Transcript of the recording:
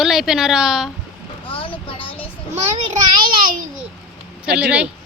అయిపోయినారా? అవును, పడవలేసి మావి రాయలే ఇవి. సర్లే రాయ్.